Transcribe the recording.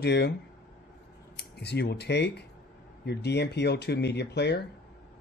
Do is you will take your DMP-02 media player.